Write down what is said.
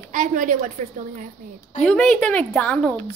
I have no idea what first building I have made. You made the McDonald's.